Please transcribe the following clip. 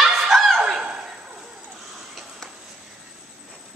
Story!